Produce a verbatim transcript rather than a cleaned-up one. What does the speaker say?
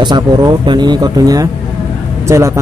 Sapporo, dan ini kodenya C delapan.